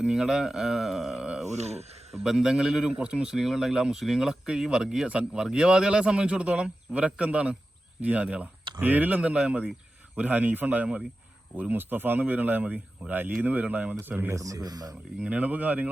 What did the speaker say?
നിങ്ങളുടെ ഒരു ബന്ധങ്ങളിലൊരു കുറച്ച് മുസ്ലിങ്ങളുണ്ടെങ്കിൽ ആ മുസ്ലിങ്ങളൊക്കെ ഈ വർഗീയവാദികളെ സംബന്ധിച്ചിടത്തോളം ഇവരൊക്കെ എന്താണ്? ജിഹാദികളാണ്. പേരിൽ എന്തുണ്ടായാൽ മതി, ഒരു ഹനീഫ് ഉണ്ടായാൽ മതി, ഒരു മുസ്തഫ എന്ന് പേരുണ്ടായാൽ മതി, ഒരു അലി എന്ന് പേരുണ്ടായാൽ മതി, സമീർ എന്ന് പേരുണ്ടായാൽ മതി. ഇങ്ങനെയാണ് ഇപ്പോൾ കാര്യങ്ങൾ.